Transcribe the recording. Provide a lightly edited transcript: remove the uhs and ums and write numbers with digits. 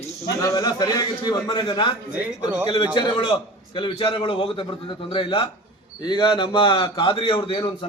ನಾವೆಲ್ಲ ಸರಿಯಾಗಿರ್ತೀವಿ ಒಂದ್ ಮನೆ ಜನ. ಕೆಲವು ವಿಚಾರಗಳು ಹೋಗುತ್ತೆ ಬರ್ತದೆ, ತೊಂದರೆ ಇಲ್ಲ. ಈಗ ನಮ್ಮ ಖಾದ್ರಿ ಅವ್ರದ್ದು ಏನು ಒಂದು.